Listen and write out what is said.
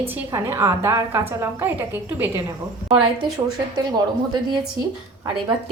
এখানে আদা আর কাঁচা লঙ্কা, এটাকে একটু বেটে নেব। কড়াইতে সর্ষের তেল গরম হতে দিয়েছি, আর এবার